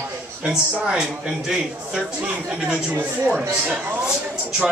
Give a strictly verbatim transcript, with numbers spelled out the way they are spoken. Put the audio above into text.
and sign and date thirteen individual forms. Try